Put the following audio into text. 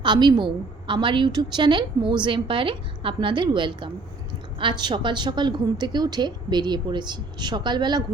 আমি মৌ, আমার YouTube channel মৌজ এম্পায়ারে আপনাদের welcome. আজ সকাল সকাল ঘুম থেকে উঠে বেরিয়ে পড়েছি। সকালবেলা।